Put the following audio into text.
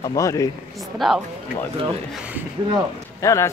Amore. Zdravo. Zdravo. Zdravo. Evo nas.